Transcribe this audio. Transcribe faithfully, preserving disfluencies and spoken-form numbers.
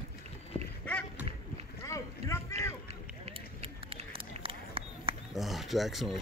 Go, get upfield. Uh, Jackson was.